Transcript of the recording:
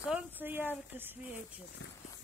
Солнце ярко светит.